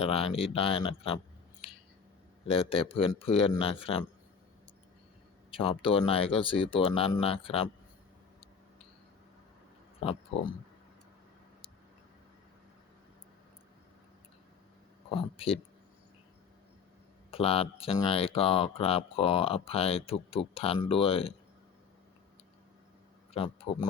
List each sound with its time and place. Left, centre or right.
0.0 s speech: left
2.5 s speech: centre
5.5 s speech: centre
10.0 s speech: left
15.1 s speech: left
17.3 s speech: left
23.3 s speech: left